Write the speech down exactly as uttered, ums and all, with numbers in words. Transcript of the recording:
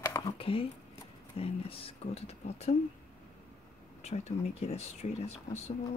Okay, then let's go to the bottom. Try to make it as straight as possible.